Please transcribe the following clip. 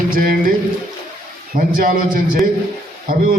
చేయండి, మంచి ఆలోచన చేయి, అభివృద్ధి.